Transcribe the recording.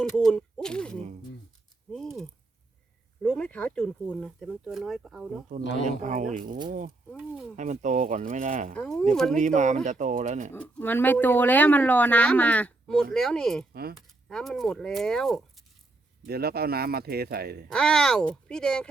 นพูนโอ้ยนี่ นี่ รู้ไหมขาวจูนพูนนะแต่มันตัวน้อยก็เอาเนาะ ตัวน้อยยังเอาอีกโอ้ อืม ให้มันโตก่อนไม่ได้ เอา เดี๋ยวพรุ่งนี้มามันจะโตแล้วเนี่ย มันไม่โตแล้วมันรอน้ำมา หมดแล้วนี่ ฮะ น้ำมันหมดแล้ว เดี๋ยวแล้วก็เอาน้ำมาเทใส่เลย อ้าว พี่แดง